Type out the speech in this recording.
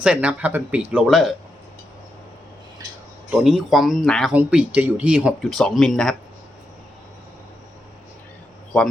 เส้นนะครับถ้าเป็นปีก roller ตัวนี้ความหนาของปีกจะอยู่ที่ 6.2 มิลนะครับ ความ